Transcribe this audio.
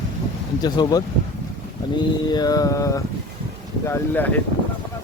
यांच्यासोबत आणि ते आलेले आहेत.